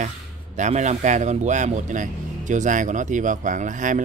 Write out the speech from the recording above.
85k cho con búa A1 như này. Chiều dài của nó thì vào khoảng là 25.